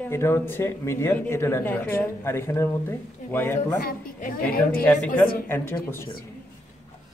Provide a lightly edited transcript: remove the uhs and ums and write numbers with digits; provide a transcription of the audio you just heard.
এটা হচ্ছে মিডিয়াল, এটা ল্যাটারাল, আর এখানের মধ্যে ওয়াই একলা, এটা হচ্ছে apical, anterior, posterior.